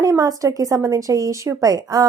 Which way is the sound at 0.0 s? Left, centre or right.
Right.